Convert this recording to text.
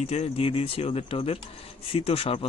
দিয়ে দিয়েছি ওদেরটা ওদের। সিতেও শার্প।